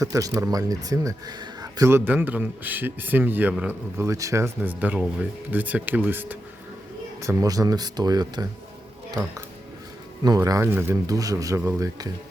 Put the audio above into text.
Це теж нормальні ціни. Філодендрон 7 євро. Величезний, здоровий. Дивіться, який лист. Це можна не встояти. Так. Ну, реально, він дуже вже великий.